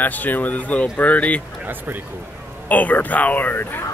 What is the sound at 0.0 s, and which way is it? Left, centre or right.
Speech, left.